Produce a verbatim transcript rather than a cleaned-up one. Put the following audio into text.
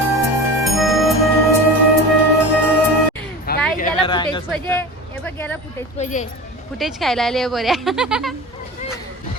काय याला फुटेज पाहिजे, हे बघ, याला फुटेज पाहिजे. फुटेज खायला आले बऱ्या.